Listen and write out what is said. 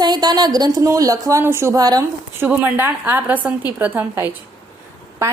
સંહિતાના ગ્રંથનું લખવાનું શુભારંભ, શુભ મંડાણ આ પ્રસંગથી પ્રથમ થાય છે.